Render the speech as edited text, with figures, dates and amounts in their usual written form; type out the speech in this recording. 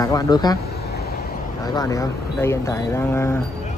Các bạn đôi khác. Đấy, các bạn thấy không? Đây hiện tại đang.